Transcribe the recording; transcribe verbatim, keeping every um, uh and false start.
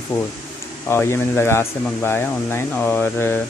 Four और ये मैंने दराज से मंगवाया ऑनलाइन और।